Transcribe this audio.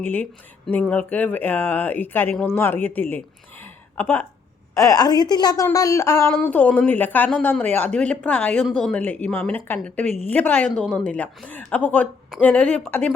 നിങ്ങൾക്ക് ഈ കാര്യങ്ങളൊന്നും അറിയത്തില്ലേ? അപ്പോൾ അറിയത്തില്ലാത്തതുകൊണ്ടല്ല ആണെന്ന് തോന്നുന്നില്ല. കാരണം എന്താണെന്നറിയാം, അത് വലിയ പ്രായമൊന്നും തോന്നുന്നില്ല. ഇമാമിനെ കണ്ടിട്ട് വലിയ പ്രായം തോന്നുന്നില്ല. അപ്പോൾ ഞാനൊരു അധികം.